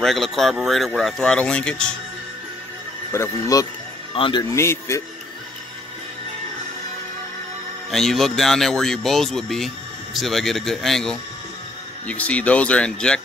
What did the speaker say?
Regular carburetor with our throttle linkage. But if we look underneath it and you look down there where your bowls would be, see if I get a good angle, you can see those are